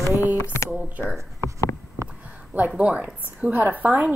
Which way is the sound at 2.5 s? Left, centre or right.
Right.